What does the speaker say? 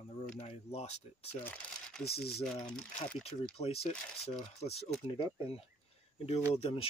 On the road and I lost it. So this is happy to replace it. So let's open it up and do a little demonstration.